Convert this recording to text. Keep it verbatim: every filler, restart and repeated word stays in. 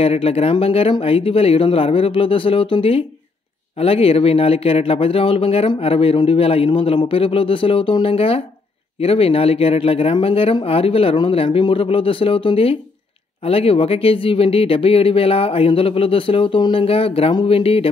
క్యారెట్ల గ్రామ్ బంగారం ఐదు వేల ఏడు వందల అరవై రూపాయల దశలు అవుతుంది. అలాగే ఇరవై నాలుగు క్యారెట్ల పది గ్రాముల బంగారం అరవై రెండు వేల ఎనిమిది వందల ముప్పై రూపాయల దశలు అవుతూ ఉండగా ఇరవై నాలుగు క్యారెట్ల గ్రామ్ బంగారం ఆరు వేల రెండు వందల ఎనభై మూడు రూపాయల దశలు అవుతుంది. అలాగే ఒక కేజీ వెండి డెబ్బై ఏడు వేల ఐదు వందల రూపాయల దశలు అవుతూ ఉండగా గ్రాము వెండి.